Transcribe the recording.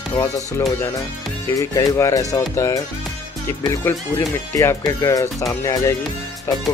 थोड़ा सा स्लो हो जाना, क्योंकि कई बार ऐसा होता है कि बिल्कुल पूरी मिट्टी आपके सामने आ जाएगी तो आपको।